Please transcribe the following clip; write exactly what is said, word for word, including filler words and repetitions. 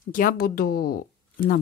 Я буду на